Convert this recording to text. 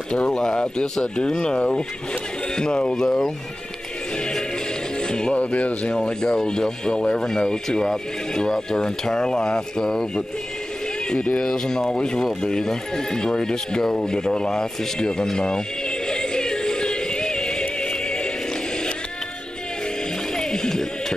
Their life. This I do know, though. Love is the only gold they'll ever know throughout their entire life, though. But it is and always will be the greatest gold that our life is given, though.